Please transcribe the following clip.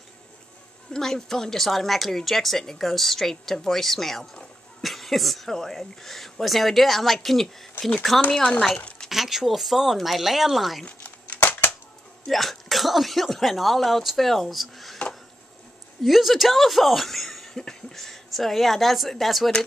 My phone just automatically rejects it and it goes straight to voicemail. So I wasn't able to do it. I'm like, can you call me on my actual phone, my landline? Yeah, call me when all else fails. Use a telephone. So yeah, that's what it.